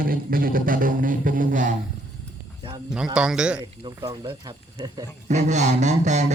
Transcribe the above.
มาอยู่จำปาดงนี่เป็นลุงหว่าง น้องตองเด้อ น้องตองเด้อครับ ลุงหว่างน้องตอง